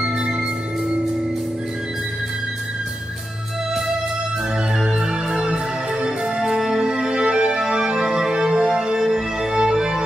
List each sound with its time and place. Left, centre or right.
4.7 s music: centre